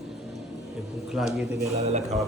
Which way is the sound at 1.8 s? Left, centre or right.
Right.